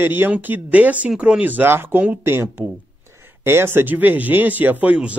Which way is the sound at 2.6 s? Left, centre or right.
Right.